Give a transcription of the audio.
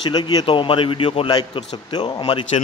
लगी है तो हमारे वीडियो को लाइक कर सकते हो, हमारी चैनल।